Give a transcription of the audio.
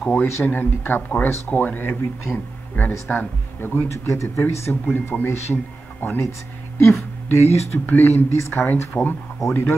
Score, Asian handicap, correct score, and everything. You understand? You're going to get a very simple information on it. If they used to play in this current form or they don't.